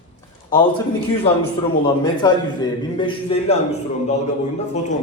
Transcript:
6200 angstrom olan metal yüzeye 1550 angstrom dalga boyunda foton.